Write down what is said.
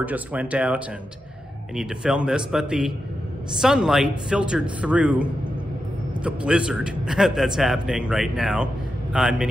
Just went out and I need to film this, but the sunlight filtered through the blizzard that's happening right now on.